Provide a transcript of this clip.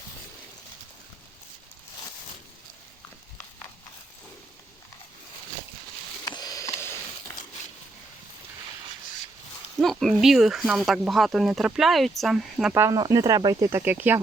Ну, білих нам так багато не трапляються. Напевно, не треба йти так, як я.